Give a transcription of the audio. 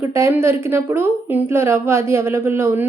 Time దొరికినప్పుడు ఇంట్లో రవ్వ అది అవైలబుల్లో ఉన్న.